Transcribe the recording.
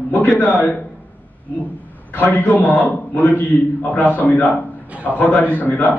मुख्यतः ठगीको महल, मुलुकी अपराध संहिता, फौजदारी संहिता।